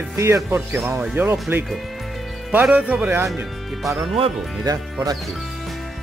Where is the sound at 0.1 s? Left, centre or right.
Right.